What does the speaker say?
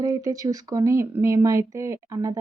అయితే చూసుకొని మేమైతే.